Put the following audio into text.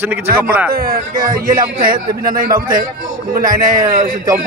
କିଛି କପଡ଼ା? ଟିକେ ଇଏ ଲାଗୁଥାଏ, ଦେବି ନା ନାହିଁ ଭାବୁଥାଏ। ମୁଁ କହିଲି ନାଇଁ ନାଇଁ।